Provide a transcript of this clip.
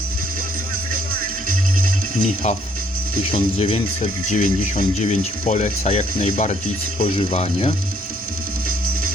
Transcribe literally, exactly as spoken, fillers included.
Michał tysiąc dziewięćset dziewięćdziesiąt dziewięć poleca jak najbardziej spożywanie.